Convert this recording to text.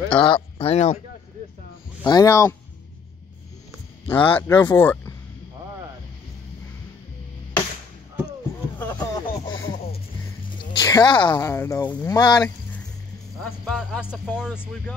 All right, hang on. Hang on. All right, go for it. All right. God almighty. That's the farthest we've got.